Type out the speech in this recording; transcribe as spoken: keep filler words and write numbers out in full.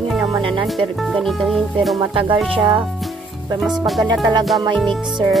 Nyo naman anan, pero ganituhin, pero matagal siya. Pero mas maganda talaga may mixer.